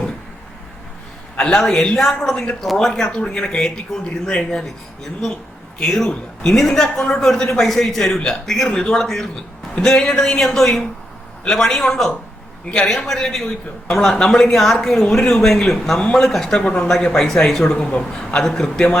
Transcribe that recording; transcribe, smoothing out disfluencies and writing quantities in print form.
അല്ലാതെ എല്ലാം കൂടെ നിന്റെ തൊള്ളക്കകത്തൂടെ ഇങ്ങനെ കയറ്റിക്കൊണ്ടിരുന്ന് കഴിഞ്ഞാൽ എന്നും കേറൂല. ഇനി നിന്റെ അക്കൗണ്ടിലോട്ട് ഒരുത്തനും പൈസ അയച്ചു തരൂല. തീർന്നു, ഇതോടെ തീർന്നു. ഇത് കഴിഞ്ഞിട്ട് നീ ഇനി എന്തോ ചെയ്യും? അല്ല പണിയുണ്ടോ? എനിക്കറിയാൻ പാടില്ലായിട്ട് ചോദിക്കോ. നമ്മളിനി ആർക്കെങ്കിലും ഒരു രൂപയെങ്കിലും നമ്മൾ കഷ്ടപ്പെട്ടുണ്ടാക്കിയ പൈസ അയച്ചു കൊടുക്കുമ്പം അത് കൃത്യമായി.